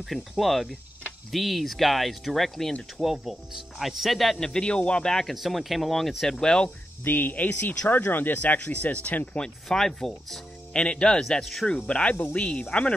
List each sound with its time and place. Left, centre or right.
0.0 s speech: centre
4.5 s a man's voice: centre
5.3 s speech: centre
6.4 s a man's voice: centre
7.1 s speech: left
9.7 s speech: centre
10.7 s a man's voice: centre
11.9 s speech: left
12.7 s speech: centre